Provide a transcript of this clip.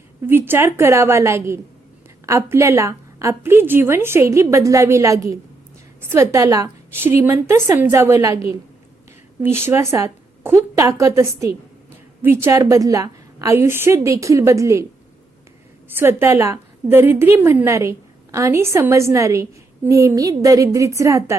विचार करावा लागेल. आपल्याला आपली जीवनशैली बदलावी लागेल. स्वतःला श्रीमंत समजावं लागेल. विश्वासात खूप ताकद असते. विचार बदला, आयुष्य देखील बदलेल. स्वतःला दरिद्री म्हणणारे आणि समजणारे नेहमी दरिद्रीच राहतात.